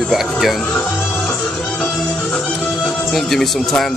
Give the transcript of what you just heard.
Be back again. Then give me some time.